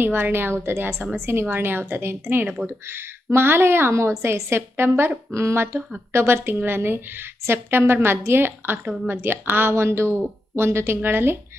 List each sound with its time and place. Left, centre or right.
0.0 s a woman's voice: right